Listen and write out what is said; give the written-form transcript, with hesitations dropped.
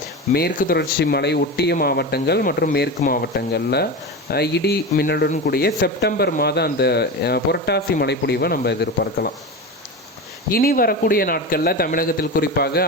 மேற்கு தொடர்ச்சி மலை ஒட்டிய மாவட்டங்கள் மற்றும் மேற்கு மாவட்டங்களில் இடி மின்னலுடன் கூடிய செப்டம்பர் மாதம் அந்த புரட்டாசி மழைப்பொழிவை நம்ம எதிர்பார்க்கலாம். இனி வரக்கூடிய நாட்களில் தமிழகத்தில் குறிப்பாக